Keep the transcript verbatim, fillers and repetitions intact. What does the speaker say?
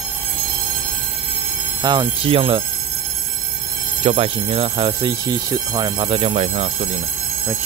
还有基隆的九百行权的，还有四一七四花莲发车九百线的树林的。